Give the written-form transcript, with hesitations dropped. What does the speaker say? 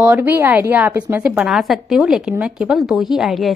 और भी आइडिया आप इसमें से बना सकते हो, लेकिन मैं केवल दो ही आइडिया।